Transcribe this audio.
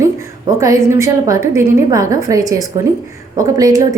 ఒక 5 నిమిషాల పాటు దీనిని బాగా ఫ్రై చేసుకొని ఒక ప్లేట్లో.